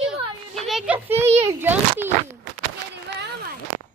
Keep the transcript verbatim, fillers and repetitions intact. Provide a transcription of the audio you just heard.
Because I can feel you jumping. Katie, where am I?